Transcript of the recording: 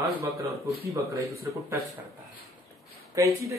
वक्र और पूर्ति वक्र एक दूसरे को टच करता है। कैंची।